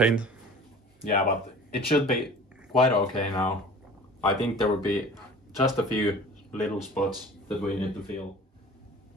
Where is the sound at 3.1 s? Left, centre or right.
Centre.